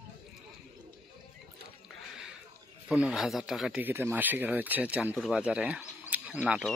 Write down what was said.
15,000 টাকা টিকিটের মাসিক রয়েছে চাঁদপুর বাজারে, নাটোর।